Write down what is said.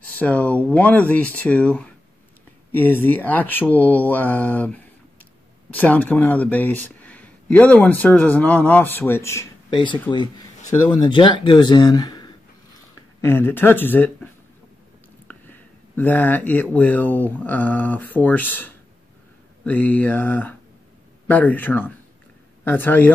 So one of these two is the actual sound coming out of the bass. The other one serves as an on-off switch, basically, so that when the jack goes in and it touches it, that it will force the battery to turn on. That's how you